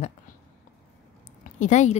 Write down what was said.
இதான்.